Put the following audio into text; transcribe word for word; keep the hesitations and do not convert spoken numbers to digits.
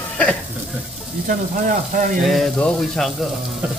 이 차는 사양, 사양이네. 네, 너하고 이 차 안 가.